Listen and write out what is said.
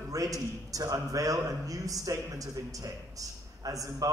Ready to unveil a new statement of intent as Zimbabwe.